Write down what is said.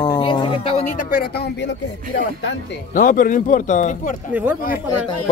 Fíjense que está bonita, pero estamos viendo que se estira bastante. No, pero no importa. No importa. Mejor porque es para...